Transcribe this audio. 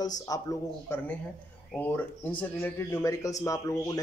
आप लोगों को करने हैं और इनसे रिलेटेड न्यूमेरिकल्स मैं आप लोगों को।